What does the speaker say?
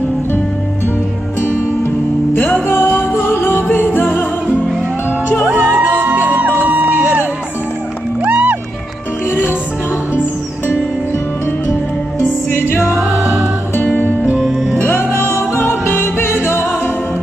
Te he dado la vida, llorona, ¿qué más quieres? ¿Quieres más? Si ya te he dado mi vida.